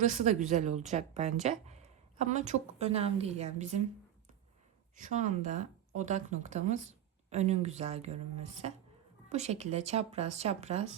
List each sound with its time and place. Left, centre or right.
0.0 s speech: right
4.9 s speech: right